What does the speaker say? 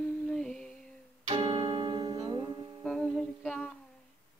Only you, Lord God.